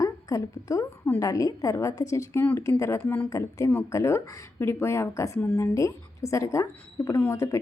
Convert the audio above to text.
కలుపుతూ ఉండాలి. తర్వాత చికెన్ ఉడికిన తర్వాత మనం కలిపితే ముక్కలు విడిపోయే అవకాశం ఉందండి. చూసారుగా, ఇప్పుడు మూత.